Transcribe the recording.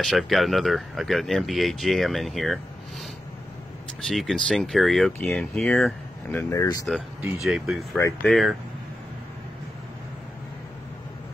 I've got an NBA Jam in here. So you can sing karaoke in here, and then there's the DJ booth right there.